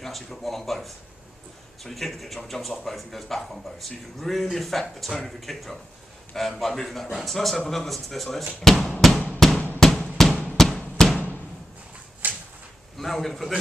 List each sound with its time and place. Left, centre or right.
0.0 s speech: centre
9.4 s drum: centre
11.0 s music: centre
12.2 s a sound: right
12.9 s a man's voice: centre